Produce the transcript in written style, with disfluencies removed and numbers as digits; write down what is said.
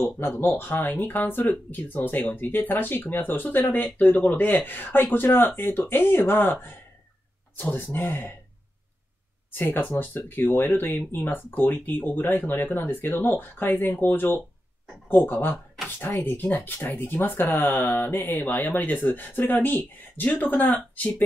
などの範囲に関する記述の正誤について正しい組み合わせを一つ選べというところで、はい、こちら、A は、そうですね。生活の質、QOL と言います。Quality of Life の略なんですけどの改善向上効果は期待できない。期待できますからね。A は誤りです。それから B、重篤な疾病。